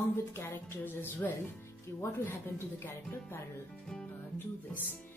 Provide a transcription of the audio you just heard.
Along with characters as well, what will happen to the character parallel to this.